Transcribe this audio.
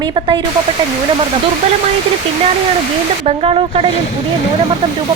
സമീപത്തായി രൂപപ്പെട്ട ന്യൂനമർദ്ദം ദുർബലമായതിന് പിന്നാലെയാണ് വീണ്ടും ബംഗാൾ ഉൾക്കടലിൽ പുതിയ ന്യൂനമർദ്ദം.